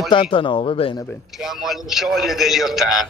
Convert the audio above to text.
89, bene, bene. Siamo alle soglie degli 80.